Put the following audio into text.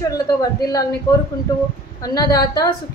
వర్ధిల్లాలని కోరుకుంటూ అన్నదాత.